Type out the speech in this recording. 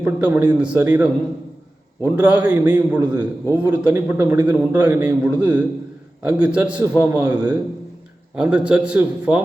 தனிப்பட்ட மனிதன் சரீரம் ஒன்றாக இணையும் பொழுது, ஒவ்வொரு தனிப்பட்ட மனிதன் ஒன்றாக இணையும் பொழுது அங்கு சர்ச்சு ஃபார்ம் ஆகுது. அந்த சர்ச்சு ஃபார்ம்.